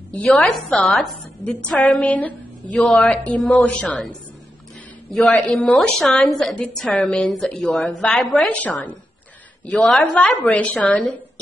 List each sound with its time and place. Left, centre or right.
0.3 s a woman's voice: centre
1.4 s a woman's voice: centre
2.7 s a woman's voice: centre
3.0 s a woman's voice: centre
5.2 s a woman's voice: centre
5.7 s a woman's voice: centre
6.6 s a woman's voice: centre
8.5 s a woman's voice: left